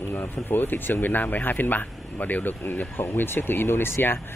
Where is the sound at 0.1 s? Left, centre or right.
Left.